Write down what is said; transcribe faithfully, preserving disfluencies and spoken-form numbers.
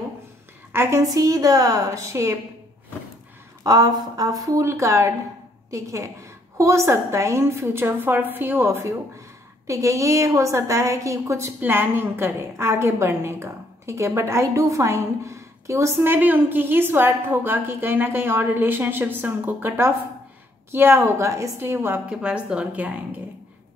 I can see the shape of a Fool card, ठीक है। हो सकता है in future for few of you, ठीक है, ये हो सकता है कि कुछ प्लानिंग करे आगे बढ़ने का, ठीक है। But I do find कि उसमें भी उनकी ही स्वार्थ होगा कि कहीं ना कहीं और रिलेशनशिप से उनको कट ऑफ किया होगा, इसलिए वो आपके पास दौड़ के आएंगे।